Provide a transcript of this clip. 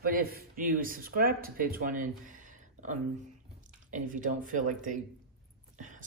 But if you subscribe to PageOne and if you don't feel like the